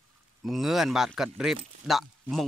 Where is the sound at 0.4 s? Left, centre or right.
Centre.